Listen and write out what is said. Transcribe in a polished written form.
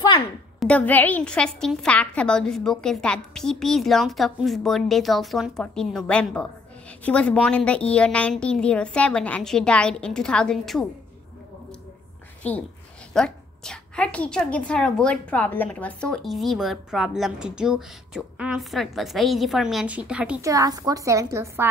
Fun. The very interesting fact about this book is that Pippi Longstocking's birthday is also on 14 November. She was born in the year 1907 and she died in 2002. See, her teacher gives her a word problem. It was so easy word problem to do, to answer. It was very easy for me, and her teacher asked what 7 plus 5.